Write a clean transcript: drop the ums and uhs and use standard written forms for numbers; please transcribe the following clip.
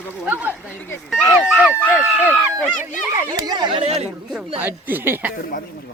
அட்டி.